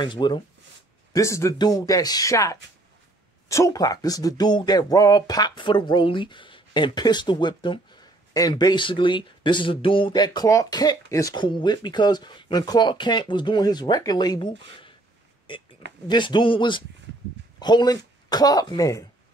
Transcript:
With him. This is the dude that shot Tupac. This is the dude that robbed Pop for the Rollie and pistol whipped him. And basically, this is a dude that Clark Kent is cool with, because when Clark Kent was doing his record label, this dude was holding Clark man.